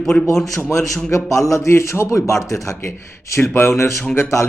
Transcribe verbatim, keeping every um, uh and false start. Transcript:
পরিবহন সময়ের সঙ্গে পাল্লা দিয়ে সবই বাড়তে থাকে। শিল্পায়নের সঙ্গে তাল।